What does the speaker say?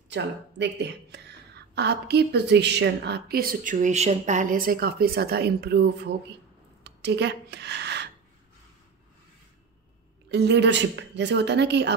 चलो देखते हैं। आपकी पोजीशन, आपकी सिचुएशन पहले से काफ़ी ज़्यादा इम्प्रूव होगी, ठीक है। लीडरशिप जैसे होता है ना कि।